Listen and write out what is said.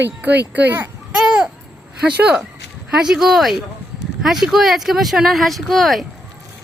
কই কই হাসো, হাসি কই, হাসি কই, আজকে আমার সোনার হাসি কই?